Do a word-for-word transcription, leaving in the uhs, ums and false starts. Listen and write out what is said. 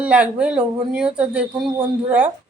লাগবে, লোভনীয়। তো দেখুন বন্ধুরা।